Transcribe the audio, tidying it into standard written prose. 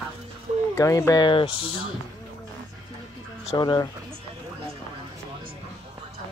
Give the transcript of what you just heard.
Gummy bears, soda.